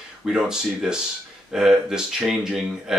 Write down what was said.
We don't see this changing.